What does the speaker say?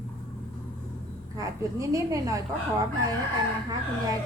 ขาดจุดนิดๆหน่อยๆก็ขออภัยแล้วกันนะคะ คุณยาย